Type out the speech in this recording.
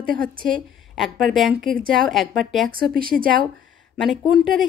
হচ্ছে, একবার ব্যাংকে যাও, একবার ট্যাক্স অফিসে যাও, মানে কোনটা।